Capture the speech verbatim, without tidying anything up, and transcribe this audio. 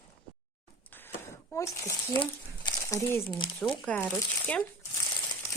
Ось такі різні цукерочки.